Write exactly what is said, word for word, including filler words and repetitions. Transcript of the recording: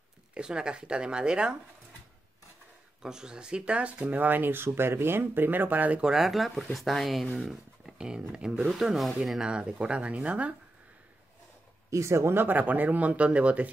Es una cajita de madera con sus asitas que me va a venir súper bien. Primero para decorarla, porque está en, en, en bruto, no viene nada decorada ni nada. Y segundo, para poner un montón de botecitos.